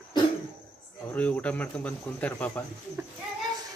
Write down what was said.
ಅವರು ಊಟ ಮಾಡ್ಕೊಂಡು ಬಂದು ಕುಂತಾರ ಪಾಪ.